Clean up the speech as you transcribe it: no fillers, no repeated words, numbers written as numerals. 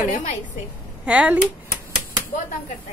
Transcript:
है अली? बहुत तंग करता है।